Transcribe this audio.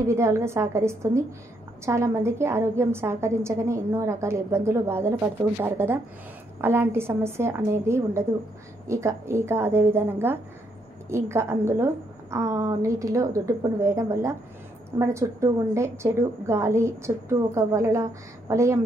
విధాలుగా సహకరిస్తుంది. చాలామందికి ఆరోగ్యం సహకరించకనే ఎన్నో రకాల ఇబ్బందులు బాధలు పడుతూ ఉంటారు కదా, అలాంటి సమస్య అనేది ఉండదు. ఇక అదేవిధంగా ఇంకా అందులో నీటిలో దొడ్డుప్పును వేయడం వల్ల మన చుట్టూ ఉండే చెడు గాలి చుట్టూ ఒక వలయం.